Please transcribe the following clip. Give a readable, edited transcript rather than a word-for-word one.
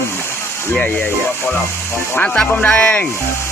Iya. Mantap Om Daeng.